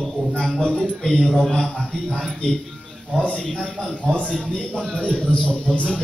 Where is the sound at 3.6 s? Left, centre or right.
Left.